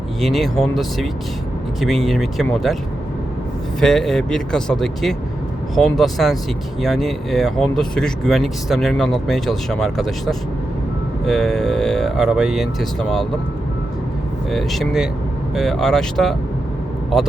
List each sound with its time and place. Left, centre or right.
0.2 s speech: centre
3.8 s speech: centre
14.5 s speech: centre